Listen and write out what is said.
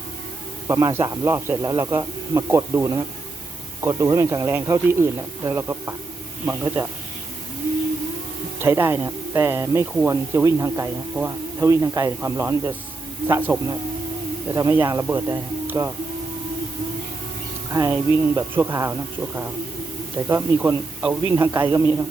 ประมาณ3รอบเสร็จแล้วเราก็มากดดูนะครับ กดดูให้มันแข็งแรงเข้าที่อื่นนะแล้วเราก็ปะมันก็จะ ใช้ได้นะครับแต่ไม่ควรจะวิ่งทางไกลนะเพราะว่าถ้าวิ่งทางไกลความร้อนจะสะสมนะ จะทำให้ยางระเบิดได้นะก็ ให้วิ่งแบบชั่วคราวนะชั่วคราว แต่ก็มีคนเอาวิ่งทางไกลก็มีนะ